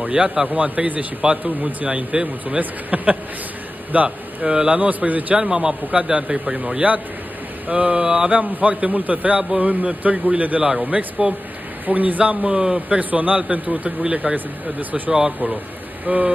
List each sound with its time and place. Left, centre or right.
0.0 s a man's voice: right
0.5 s speech: right
5.4 s speech: centre
8.3 s speech: right
11.8 s speech: right
12.4 s a man's voice: centre
13.1 s speech: right
15.0 s a man's voice: centre
16.1 s speech: right